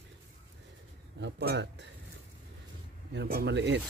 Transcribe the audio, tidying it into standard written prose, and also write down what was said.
Apat. Meron pa maliit.